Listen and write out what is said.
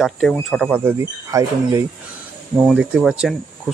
4টে এবং 6টা পাতা দিই হাইট অনুযায়ী। এবং দেখতে পাচ্ছেন খুব।